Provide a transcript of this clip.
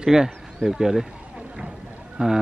Sige, kiểu đi.